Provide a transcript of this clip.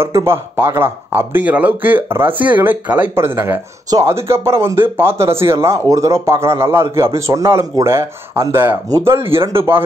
வரட்டும்பா பார்க்கலாம் அப்படிங்கிற அளவுக்கு ரசிகர்களை களைப்படைஞ்சிட்டாங்க. ஸோ அதுக்கப்புறம் வந்து பார்த்த ரசிகர்லாம் ஒரு தடவை பார்க்கலாம் நல்லா இருக்கு அப்படின்னு சொன்னாலும் கூட அந்த முதல் இரண்டு பாக.